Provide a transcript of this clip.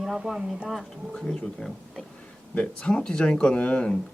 합니다. 좀 크게 해줘도 돼요. 네. 네, 산업디자인과는